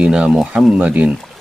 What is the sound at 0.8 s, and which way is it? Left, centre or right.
Speech, right.